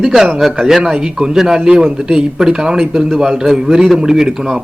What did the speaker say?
எதுக்காகங்க கல்யாணம் ஆகி கொஞ்ச நாள்லயே வந்துட்டு இப்படி கணவனை பிரிந்து வாழ்ற விபரீத முடிவு எடுக்கணும்?